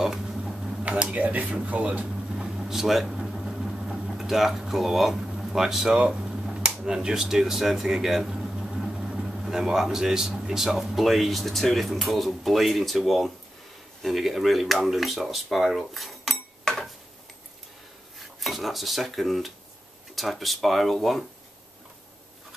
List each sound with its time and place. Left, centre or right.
0.0 s a sound: centre
0.8 s speech: right
1.2 s a man's voice: right
2.0 s a sound: centre
4.1 s speech: centre
5.9 s speech: centre
16.7 s a sound: centre
18.2 s dishes: centre
20.2 s speech: centre